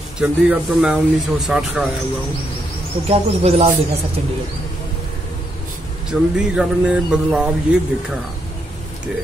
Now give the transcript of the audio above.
चंडीगढ़ तो मैं 1960 का आया हुआ हूँ। तो क्या कुछ बदलाव देखा सर चंडीगढ़ में? चंडीगढ़ में बदलाव ये देखा कि।